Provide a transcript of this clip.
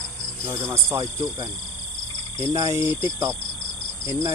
เราจะมาซอยจุกัน เห็นใน TikTok เห็นใน